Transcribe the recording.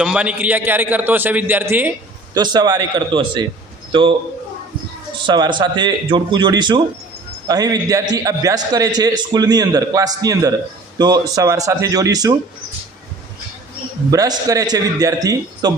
જમવાની ક્રિયા ક્યારે કરતો હશે વિદ્યાર્થી? તો સવારે કરતો હશે, તો સવાર સાથે જોડકું જોડીશું. અહીં વિદ્યાર્થી અભ્યાસ કરે છે સ્કૂલની અંદર, ક્લાસની અંદર, તો સવાર સાથે જોડીશું. બ્રશ કરે છે વિદ્યાર્થી, તો.